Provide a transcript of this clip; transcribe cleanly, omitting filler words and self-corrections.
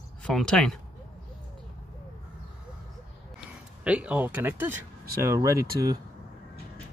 Fontaine. Okay, all connected, so ready to